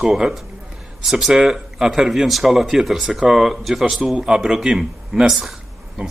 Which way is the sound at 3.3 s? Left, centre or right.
Centre.